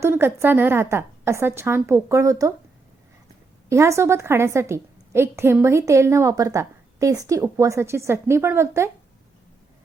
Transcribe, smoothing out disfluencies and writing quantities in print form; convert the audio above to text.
आतून कच्चा न राहता असा छान पोकळ होतो. ह्यासोबत खाण्यासाठी एक थेंबही तेल न वापरता टेस्टी उपवासाची चटणी पण बघतोय.